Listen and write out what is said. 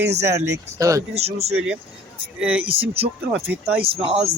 Benzerlik. Evet. Tabii bir de şunu söyleyeyim. İsim çoktur ama Fettah ismi azdır.